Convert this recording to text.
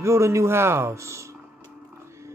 Build a new house.